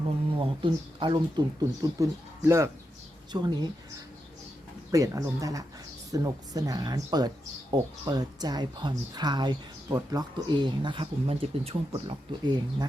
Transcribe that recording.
น่วงๆตุนอารมณ์ตุนตุนตุนตุนเลิก ช่วงนี้ เปลี่ยนอารมณ์ได้ละ สนุกสนานเปิดอกเปิดใจผ่อนคลายปลดล็อกตัวเองนะครับผมมันจะเป็นช่วงปลดล็อกตัวเองนะ